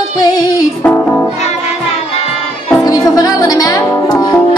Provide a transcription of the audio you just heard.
Ways. Skal vi få foreldrene med?